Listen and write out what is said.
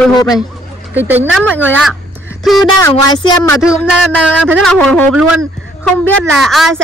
Hồi hộp này, kịch tính lắm mọi người ạ. Thư đang ở ngoài xem mà Thư cũng đang thấy rất là hồi hộp luôn. Không biết là ai sẽ.